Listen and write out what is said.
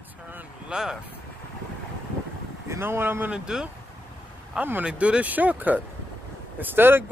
Turn left. You know what I'm gonna do? I'm gonna do this shortcut. Instead of